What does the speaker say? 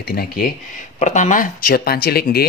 Dina kiye. Pertama, jiot panci lik nggih.